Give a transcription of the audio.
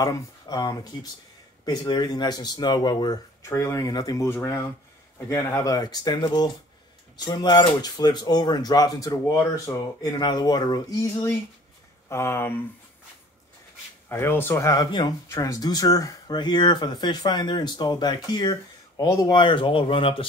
Bottom. It keeps basically everything nice and snug while we're trailering and nothing moves around. Again, I have an extendable swim ladder which flips over and drops into the water, so in and out of the water real easily. I also have, you know, transducer right here for the fish finder installed back here. All the wires all run up the